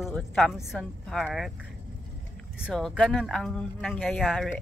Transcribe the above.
Thompson Park. So, ganun ang nangyayari.